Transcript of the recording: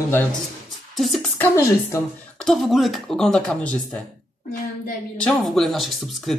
Oglądają? To jest jak z kamerzystą. Kto w ogóle ogląda kamerzystę? Nie wiem, debil. Czemu w ogóle w naszych subskrypcjach